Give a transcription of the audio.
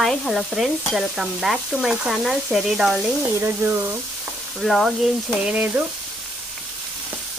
Hi hello friends, welcome back to my channel Cherry Darling. ఈరోజు vlog ఏం చేయలేదు.